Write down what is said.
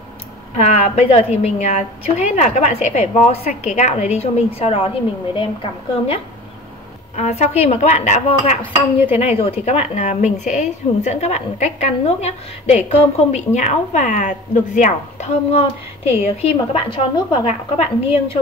Bây giờ thì mình trước hết là các bạn sẽ phải vo sạch cái gạo này đi cho mình, sau đó thì mình mới đem cắm cơm nhé. Sau khi mà các bạn đã vo gạo xong như thế này rồi thì các bạn mình sẽ hướng dẫn các bạn cách căn nước nhé, để cơm không bị nhão và được dẻo thơm ngon. Thì khi mà các bạn cho nước vào gạo, các bạn nghiêng cho.